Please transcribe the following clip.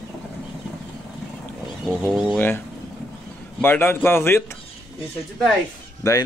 Oh, é. Bardão de quantos litros? Esse é de 10. 10.